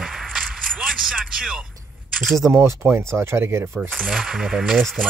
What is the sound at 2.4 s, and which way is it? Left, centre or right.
Speech, centre.